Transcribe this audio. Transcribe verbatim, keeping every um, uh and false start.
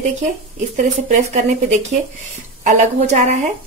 देखिए इस तरह से प्रेस करने पे देखिए अलग हो जा रहा है।